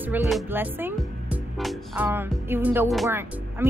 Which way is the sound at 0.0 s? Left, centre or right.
Centre.